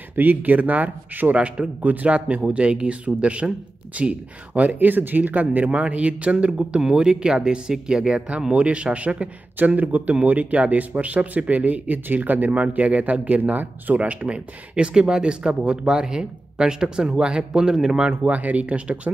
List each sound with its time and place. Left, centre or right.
0.1 s speech: right
1.3 s speech: right
1.8 s speech: right
4.7 s speech: right
6.9 s speech: centre
18.3 s speech: right